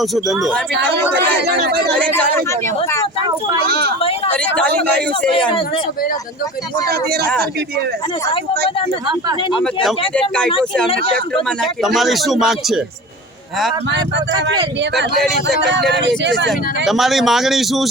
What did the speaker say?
છો ધંધો? 40 બાયું છે યાર. અને સાહેબો બધાને ધમકી દઈને અમે ધમકી દઈને કાઢ્યો છે, અમને ટ્રેક્ટરમાં નાખી. તમારી શું માંગ છે? હા, કટલેરી છે, કટલેરી વેચે છે. તમારી માંગણી શું?